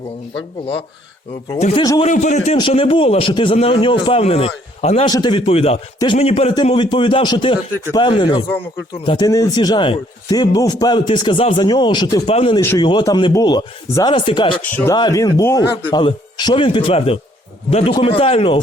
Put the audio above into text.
Ну, так була. Так ти ж говорив перед тим, що не було, що ти за нього впевнений. Знаю. А на що ти відповідав? Ти ж мені перед тим відповідав, що ти Не тикайте, впевнений. Я з вами культурно Та ти не з'їжджай. Ти сказав за нього, що ти впевнений, що його там не було. Зараз ти кажеш, да, Якщо він він був, підтвердив. але що він підтвердив? Да документально.